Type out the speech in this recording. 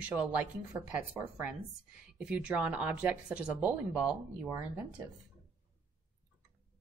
Show a liking for pets or friends. If you draw an object such as a bowling ball, you are inventive.